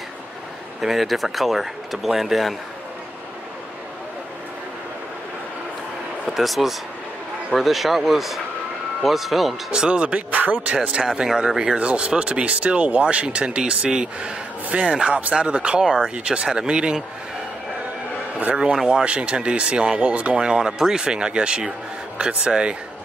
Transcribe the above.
They made a different color to blend in. But this was where this shot was filmed. So there was a big protest happening right over here. This was supposed to be still Washington, D.C. Finn hops out of the car. He just had a meeting with everyone in Washington, D.C. on what was going on. A briefing, I guess you could say.